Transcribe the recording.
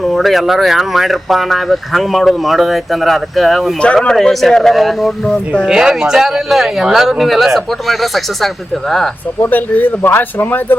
ನೋಡಿ ಎಲ್ಲಾರು ಏನ್ ಮಾಡ್ರಪ್ಪ ನಾಬೇಕು ಹಂಗ್ ಮಾಡೋದು ಮಾಡೋದೈತಂದ್ರ ಅದಕ್ಕ ಒಂದ್ ಮಾಡೋಣ್ರಿ ಶೆಟ್ರ. ನೋಡ್ನು ಅಂತ. ಏ ವಿಚಾರ ಇಲ್ಲ, ಎಲ್ಲಾರು ನೀವೆಲ್ಲ ಸಪೋರ್ಟ್ ಮಾಡ್ರ ಸಕ್ಸಸ್ ಆಗ್ತೈತಿ ಅದ. ಸಪೋರ್ಟ್ ಇಲ್ರಿ, ಇದು ಭಾಳ ಶ್ರಮ ಐತದ.